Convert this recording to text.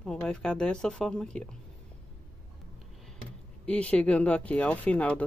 Então, vai ficar dessa forma aqui, ó. E chegando aqui ao final da